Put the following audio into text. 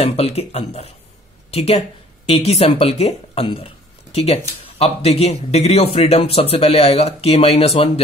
Sample के अंदर, ठीक है, एक ही सैंपल के अंदर, ठीक है। अब देखिए degree of freedom सबसे पहले आएगा k-1।